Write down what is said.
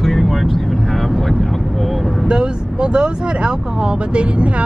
Cleaning wipes even have like alcohol or? Those had alcohol, but they didn't have.